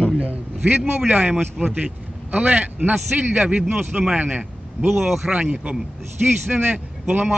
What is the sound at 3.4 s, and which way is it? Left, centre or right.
A man's voice, right.